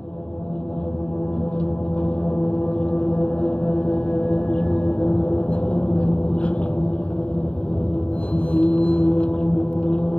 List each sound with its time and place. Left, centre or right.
2.3 s gong: left
8.5 s music: left